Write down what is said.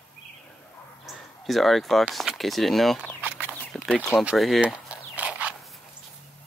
He's an Arctic fox, in case you didn't know. A big clump right here.